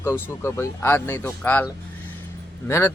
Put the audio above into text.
કહું છું કે ભાઈ, આજ નહીં તો કાલ મહેનત.